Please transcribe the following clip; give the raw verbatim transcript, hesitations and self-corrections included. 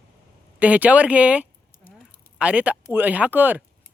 ते ह्याच्यावर घे. अरे ता- उ- ह्या कर.